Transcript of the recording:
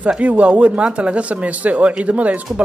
Difaacyo waaweyn maanta laga sameystay oo ciidamada ay isku.